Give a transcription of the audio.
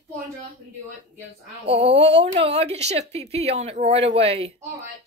Plunger and do it because I don't. Oh no, I'll get Chef PP on it right away. All right.